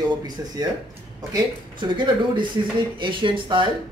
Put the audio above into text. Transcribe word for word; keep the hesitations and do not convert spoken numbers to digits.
Over pieces here. Okay, so we're gonna do this seasoning Asian style.